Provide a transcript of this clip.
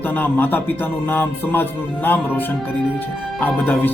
પોતાના માતા પિતાનું નામ, સમાજનું નામ રોશન કરી રહી છે. આ બધા.